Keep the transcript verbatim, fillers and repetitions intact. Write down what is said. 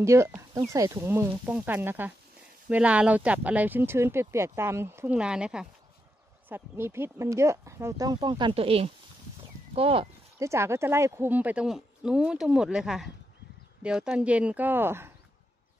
เยอะต้องใส่ถุงมือป้องกันนะคะ เวลาเราจับอะไรชื้นๆเปียกๆตามทุ่งนาเนี่ยค่ะ สัตว์มีพิษมันเยอะเราต้องป้องกันตัวเอง ก็เจ๊จ๋าก็จะไล่คุมไปตรงนู้นจนหมดเลยค่ะ เดี๋ยวตอนเย็นก็